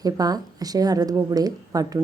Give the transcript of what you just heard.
हे पहा, असे हरद भोपळे वाटून.